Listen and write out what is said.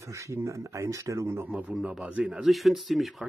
Verschiedenen Einstellungen nochmal wunderbar sehen. Also ich finde es ziemlich praktisch.